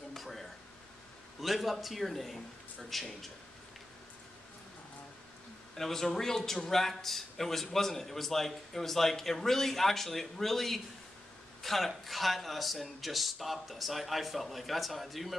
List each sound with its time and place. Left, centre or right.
0.1 s a sound: centre
1.4 s speech: centre
5.8 s a man's voice: centre